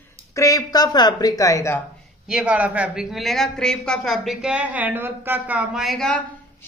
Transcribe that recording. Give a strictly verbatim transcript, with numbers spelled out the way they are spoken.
Crepe का fabric आएगा, ये वाला फैब्रिक मिलेगा, क्रेप का फैब्रिक है, हैंडवर्क का काम आएगा।